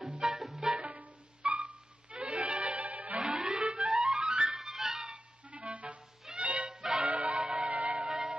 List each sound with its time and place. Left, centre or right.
0.2 s music: centre
0.8 s music: right
3.2 s music: centre
3.7 s clarinet: right
4.0 s music: centre
4.3 s music: right
4.6 s music: centre
5.1 s music: right
7.7 s music: right
8.1 s music: right